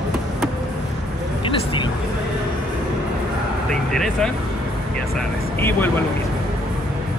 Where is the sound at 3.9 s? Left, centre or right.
Centre.